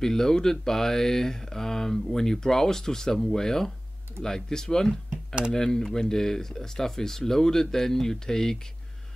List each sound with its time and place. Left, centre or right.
0.0 s speech: centre